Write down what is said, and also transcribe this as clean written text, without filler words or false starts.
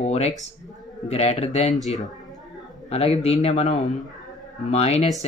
4x greater than 0. అలాగే దీన్నే మనం మైనస్.